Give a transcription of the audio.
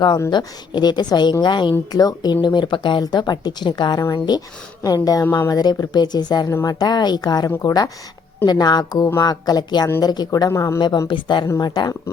ఉందో. ఇదైతే స్వయంగా ఇంట్లో ఎండుమిరపకాయలతో పట్టించిన కారం అండి. అండ్ మా మదరే ప్రిపేర్ చేశారనమాట ఈ కారం కూడా. అండ్ నాకు, మా అక్కలకి అందరికీ కూడా మా అమ్మే పంపిస్తారనమాట.